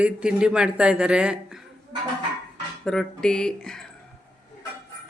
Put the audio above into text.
ತಿಂಡಿ ಮಾಡ್ತಾ ಇದ್ದಾರೆ, ರೊಟ್ಟಿ.